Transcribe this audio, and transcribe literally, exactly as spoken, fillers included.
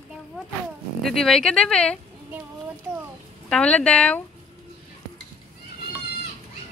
দিদিভাইকে দেবে? তাহলে দাও।